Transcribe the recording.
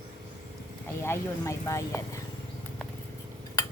Kaya yun, may bayad.